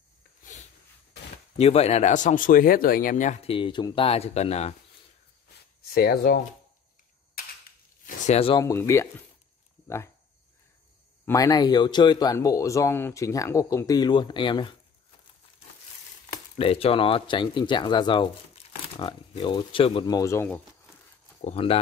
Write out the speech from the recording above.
Như vậy là đã xong xuôi hết rồi anh em nhé. Thì chúng ta chỉ cần xé gioăng bằng điện. Đây. Máy này Hiếu chơi toàn bộ gioăng chính hãng của công ty luôn anh em nhé, để cho nó tránh tình trạng ra dầu. Đấy, Hiếu chơi một màu gioăng của Honda.